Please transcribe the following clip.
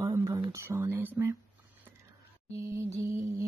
और embroidered shawl है इसमें। ये जी।